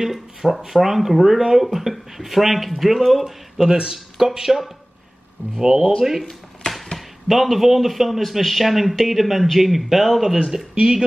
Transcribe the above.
Frank Grillo. Frank Grillo. Dat is Cop Shop. Voilà, zie. Dan de volgende film is met Channing Tatum en Jamie Bell. Dat is The Eagle.